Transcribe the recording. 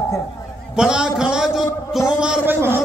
बड़ा अखाड़ा जो दो बार भाई वहां।